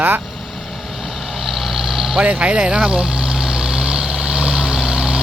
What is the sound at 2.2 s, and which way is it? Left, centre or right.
Vehicle, right.